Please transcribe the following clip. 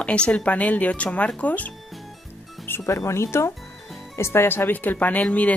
Es el panel de 8 marcos, súper bonito. Esta ya sabéis que el panel mide